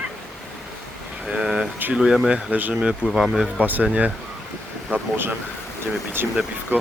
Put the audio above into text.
Chillujemy, leżymy, pływamy w basenie nad morzem. Będziemy pić zimne piwko.